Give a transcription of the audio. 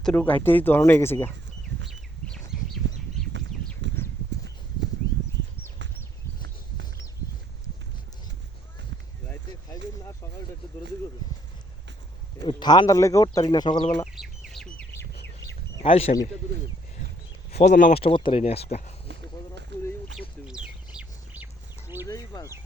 এতটুকু হাইটেই তো হয়ে গেছি গা। রাইতে খাইবেন না, সকালটা একটু দৌড়ে করবেন। ওই ঠান্ডার লেগে উঠতারি না সকালবেলা। আইস আমি ফজর নামাজটা পড়তে পারি না আজকে। করেই বাস।